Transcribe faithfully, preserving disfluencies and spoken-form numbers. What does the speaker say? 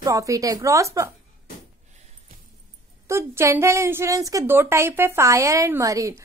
Profit है। Gross तो general insurance के दो टाइप है, fire and marine.